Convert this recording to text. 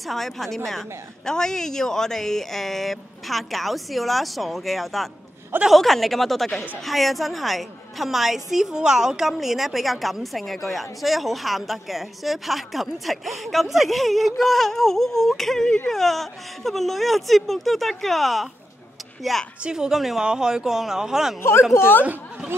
可以拍啲咩啊？你可以要我哋拍搞笑啦，傻嘅又得。我哋好勤力噶嘛，都得㗎其實。係啊，真係。同埋師傅話我今年咧比較感性嘅個人，所以好喊得嘅，所以拍感情戲應該係好 OK 㗎，同埋旅遊節目都得㗎。Yeah。師傅今年話我開光啦，我可能唔會咁開光。